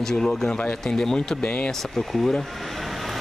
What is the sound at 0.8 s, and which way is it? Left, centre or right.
Speech, centre.